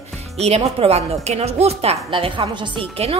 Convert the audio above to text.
Iremos probando. ¿Que nos gusta? La dejamos así. ¿Que no?